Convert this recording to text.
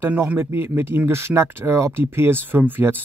Dann noch mit ihm geschnackt, ob die PS5 jetzt